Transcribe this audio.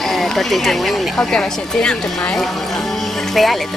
ဒေါ်တင်တင်ဝင်းနဲ့။ ဟုတ်ကဲ့ပါရှင်၊ ကျေးဇူးတင်ပါတယ်။ ဘယ်ကလဲ။